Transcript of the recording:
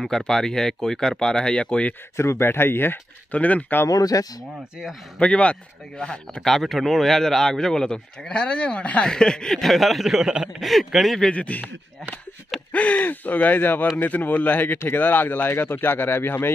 कर पा रही है, कोई कर पा रहा है या कोई सिर्फ बैठा ही है। तो नितिन काम होणु छे? पक्की बात? तो काफी ठंड होणु यार, जरा आग भी बोला तुम। ठेकेदार घणी बेइज्जती। तो गाइस यहाँ पर नितिन बोल रहा है कि ठेकेदार आग जलाएगा, तो क्या करें अभी हमें।